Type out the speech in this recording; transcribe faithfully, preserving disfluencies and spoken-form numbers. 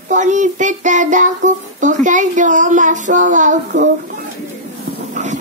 Po ním Petra Dáku, po každého má Slovalku.